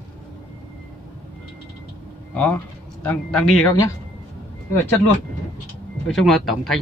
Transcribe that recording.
Đó, đang đi các bác nhé. Rất là chất luôn. Nói chung là tổng thành.